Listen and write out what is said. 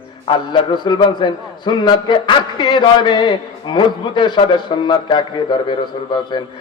আল্লাহর রাসূল বলছেন সুন্নাতকে আঁকড়ে ধরবে, মজবুতের সাথে সুন্নাতকে আঁকড়ে ধরবে। রাসূল বলছেন।